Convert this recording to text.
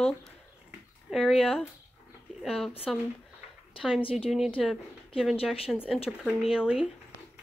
Area. Sometimes you do need to give injections intraperineally.